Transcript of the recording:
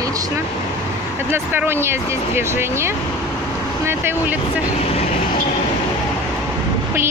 Отлично. Одностороннее здесь движение на этой улице.